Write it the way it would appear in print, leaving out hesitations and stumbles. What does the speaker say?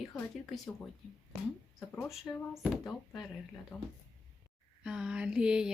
Приїхала тільки сьогодні, тому запрошую вас до перегляду. Лея.